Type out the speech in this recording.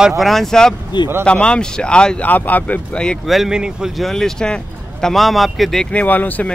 और फरहान साहब, तमाम आज आप एक well meaningful journalist हैं, तमाम आपके देखने वालों से मैं।